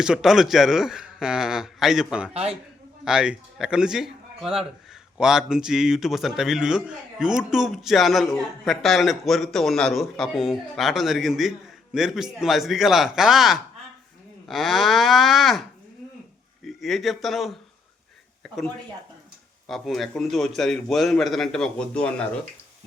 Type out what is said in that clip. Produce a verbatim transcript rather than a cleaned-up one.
చుట్టాలు వచ్చారు. ఆ, హాయ్ చెప్పనా? హాయ్. హాయ్. ఎక్కడి నుంచి? కోదాడ. కోదాడ నుంచి యూట్యూబర్స్ అంట వీళ్ళు. యూట్యూబ్ ఛానల్ పెట్టాలనే కోరికతో ఉన్నారు. పాపం రావటం జరిగింది. నేర్పిస్తుంది మా శ్రీకళ. కళా, ఆ, ఏం చెప్తాను? ఎక్కడ పాపం ఎక్కడి నుంచో వచ్చారు వీళ్ళు. భోజనం పెడతానంటే మాకు వద్దు అన్నారు.